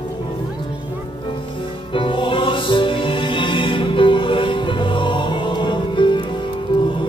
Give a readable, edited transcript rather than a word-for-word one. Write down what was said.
我心。